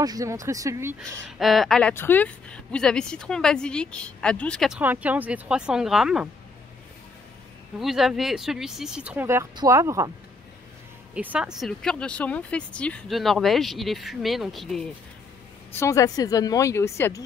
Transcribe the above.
Je vous ai montré celui à la truffe. Vous avez citron basilic à 12,95 les 300 grammes. Vous avez celui-ci citron vert poivre. Et ça, c'est le cœur de saumon festif de Norvège. Il est fumé, donc il est sans assaisonnement. Il est aussi à